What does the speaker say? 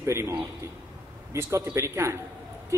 Per i morti, biscotti per i cani.